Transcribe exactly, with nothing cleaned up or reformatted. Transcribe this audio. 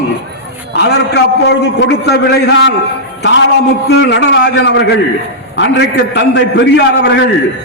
அதற்கு அப்பொழுது கொடுத்த விலைதான் தாளமுத்து நடராஜன் அவர்கள். அன்றைக்கு தந்தை பெரியார் அவர்கள்.